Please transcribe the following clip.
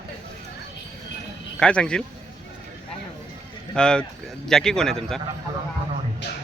काय सांगशील? जॅकी कोण आहे तुमचा?